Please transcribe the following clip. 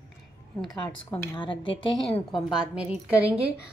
इन cards को हम यहाँ रख देते हैं, इनको हम बाद में रीड करेंगे।